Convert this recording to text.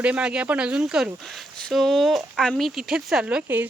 पुढे मागे आपण अजून करू. सो आम्ही तिथेच चाललो आहे.